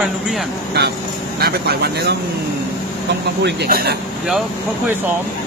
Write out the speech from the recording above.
รู้เรื่อง ครับนะไปต่อย ONE เนี่ยต้องพูดเก่งๆเลยนะ เดี๋ยวเขาคุยซ้อม